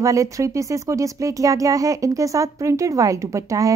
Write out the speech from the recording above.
वाले 3 पीसेस को डिस्प्ले किया गया है। इनके साथ प्रिंटेड वाइल्ड दुपट्टा है।